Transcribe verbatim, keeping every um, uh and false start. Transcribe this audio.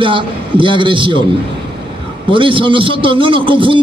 De agresión. Por eso nosotros no nos confundimos.